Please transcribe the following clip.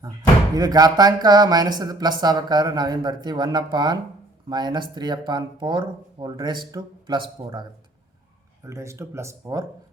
ಇದು ಘಾತಾಂಕ ಮೈನಸ್ ಇದು ಪ್ಲಸ್ ಆಗ್ಬೇಕಾದ್ರೆ ನಾವೇನು ಬರ್ತೀವಿ? One upon minus three upon four whole raise to plus four ಆಗುತ್ತೆ, whole raise to plus four.